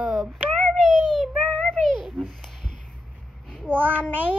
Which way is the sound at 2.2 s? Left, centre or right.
Centre.